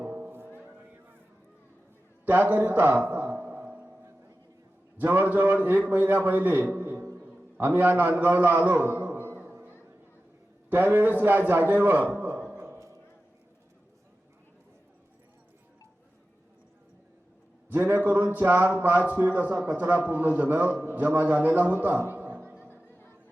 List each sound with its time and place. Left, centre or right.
0.0 s music: right
2.2 s a man's voice: right
4.9 s a man's voice: right
9.4 s a sound: right
10.7 s speech: right
12.1 s a sound: right
17.7 s a man's voice: right